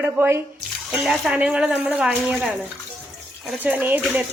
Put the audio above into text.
പോയി എല്ലാ സാധനങ്ങളും നമ്മൾ വാങ്ങിയതാണ്. പടച്ചോനെ, ഇതിൽ.